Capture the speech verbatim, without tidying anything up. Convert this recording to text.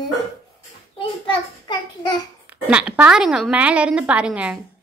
நான் பாருங்க, மேல இருந்து பாருங்க.